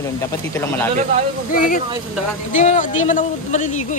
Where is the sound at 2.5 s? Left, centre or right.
Left.